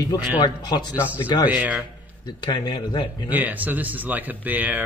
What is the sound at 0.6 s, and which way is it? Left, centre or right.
Speech, left.